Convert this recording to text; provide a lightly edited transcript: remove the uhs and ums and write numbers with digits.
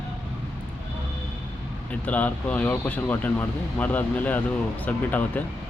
ಈ ಥರ ಆರು ಏಳು ಕ್ವಶನ್ಗೂ ಅಟೆಂಡ್ ಮಾಡಿದೆ. ಮಾಡಿದಾದ್ಮೇಲೆ ಅದು ಸಬ್ಮಿಟ್ ಆಗುತ್ತೆ.